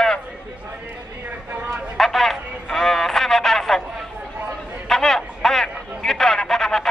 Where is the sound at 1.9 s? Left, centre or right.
Centre.